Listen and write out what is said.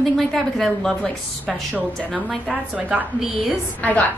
Something like that, because I love like special denim like that. So I got these. I got